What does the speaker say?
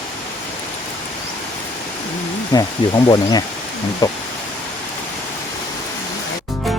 เนี่ยอยู่ข้างบนนี่ไงน้ำตก